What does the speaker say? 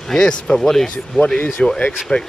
Yes, but what is your expectation?